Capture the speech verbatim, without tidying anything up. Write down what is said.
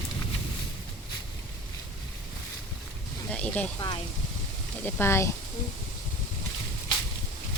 ได้อีกเลย ปลาย ได้แต่ปลาย